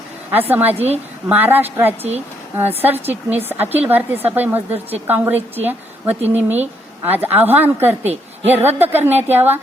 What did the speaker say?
असं माझी महाराष्ट्राची सरचिटणीस अखिल भारतीय सफाई मजदूरची काँग्रेसची वतीने मी आज आवाहन करते, हे रद्द करण्यात यावा.